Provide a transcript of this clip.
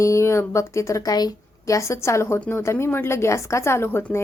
बघते तर काय गॅसच चालू होत नव्हता. मी म्हटलं गॅस का चालू होत नाही?